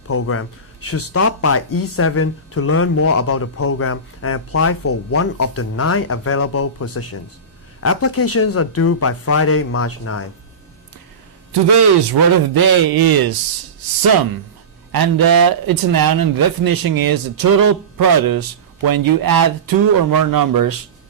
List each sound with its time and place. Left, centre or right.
0.1 s a man's voice: left
1.7 s speech: left
2.0 s a man's voice: left
11.7 s speech: right
14.9 s speech: right